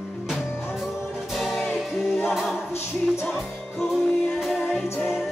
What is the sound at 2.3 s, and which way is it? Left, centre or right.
A capella, centre.